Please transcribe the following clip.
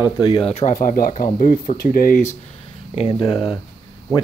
At the Tri5.com booth for 2 days and went